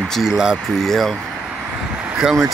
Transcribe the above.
G. Laprielle coming